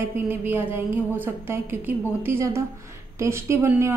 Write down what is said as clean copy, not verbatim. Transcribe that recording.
पीने भी आ जाएंगे हो सकता है, क्योंकि बहुत ही ज़्यादा टेस्टी बनने।